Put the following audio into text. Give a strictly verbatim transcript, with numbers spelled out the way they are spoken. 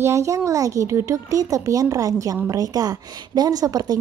Yang lagi duduk di tepian ranjang mereka. Dan seperti